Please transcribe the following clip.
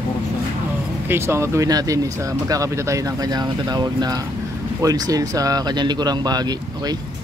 Okay, so ang gagawin natin is magkakabit na tayo ng kanyang tatawag na oil seal sa kanyang likurang bahagi. Okay?